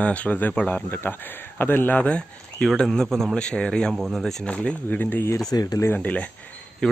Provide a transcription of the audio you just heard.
ശ്രദ്ധപ്പെടാറുണ്ട് കേട്ടോ. അതല്ലാതെ ഇവിടെ ഇന്നിപ്പോൾ നമ്മൾ ഷെയർ ചെയ്യാൻ പോകുന്നത് വെച്ചിട്ടുണ്ടെങ്കിൽ വീടിന്റെ ഈ ഒരു സൈഡിൽ കണ്ടില്ലേ, ഇവിടെ.